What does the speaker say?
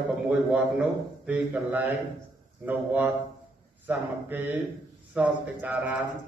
6វត្តនោះទីកន្លែងនៅវត្តសាមគ្គីសន្តិការាម។